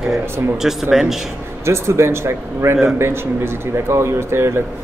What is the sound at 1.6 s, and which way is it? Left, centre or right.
Speech, right.